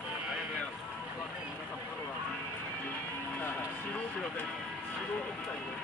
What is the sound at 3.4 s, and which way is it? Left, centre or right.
Music, left.